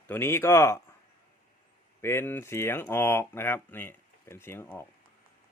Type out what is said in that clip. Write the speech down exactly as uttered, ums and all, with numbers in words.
ตัวนี้ก็ เป็นเสียงออกนะครับนี่เป็นเสียงออก